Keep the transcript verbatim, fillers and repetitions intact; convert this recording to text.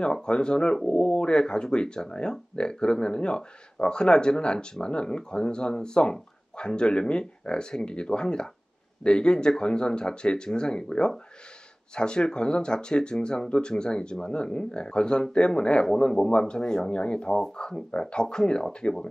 건선을 오래 가지고 있잖아요. 네, 그러면은요, 어, 흔하지는 않지만은 건선성 관절염이 생기기도 합니다. 네, 이게 이제 건선 자체의 증상이고요. 사실 건선 자체의 증상도 증상이지만은 건선 때문에 오는 몸맘섬의 영향이 더 큰, 더 큽니다. 어떻게 보면.